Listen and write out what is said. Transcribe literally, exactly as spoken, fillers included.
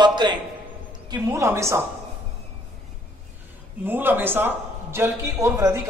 बात करें कि मूल हमेशा मूल हमेशा जल की ओर वृद्धि।